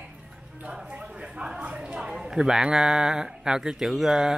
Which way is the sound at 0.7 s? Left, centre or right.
Right.